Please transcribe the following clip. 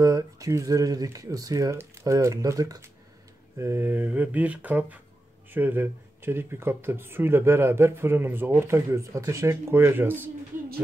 200 derecelik ısıya ayarladık. Ve bir kap şöyle çelik bir kapta suyla beraber fırınımızı orta göz ateşe koyacağız.